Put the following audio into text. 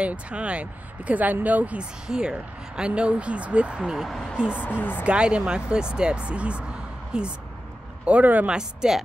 Time, because I know he's here. I know he's with me. He's guiding my footsteps. He's ordering my steps.